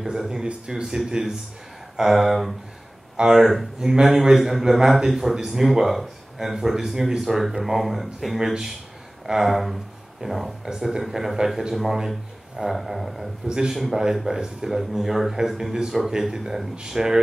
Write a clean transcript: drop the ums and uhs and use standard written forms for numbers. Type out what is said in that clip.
Because I think these two cities are in many ways emblematic for this new world and for this new historical moment in which a certain kind of like hegemonic position by a city like New York has been dislocated and shared.